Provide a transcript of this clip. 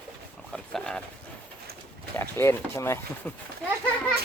ทำความสะอาด อยากเล่นใช่ไหม